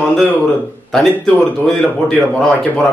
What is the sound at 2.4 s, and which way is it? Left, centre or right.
Speech, centre.